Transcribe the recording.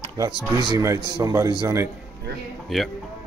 That's busy, mate. Somebody's on it. Yeah. Yeah.